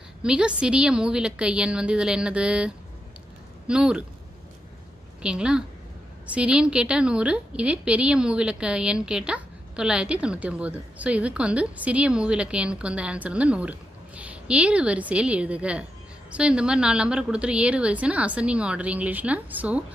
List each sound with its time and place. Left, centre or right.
0.2 s a woman's voice: centre
5.2 s a woman's voice: centre